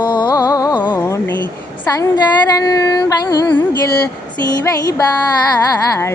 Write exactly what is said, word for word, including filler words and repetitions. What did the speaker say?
சங்கரன் பங்கில் சிவைபாள்.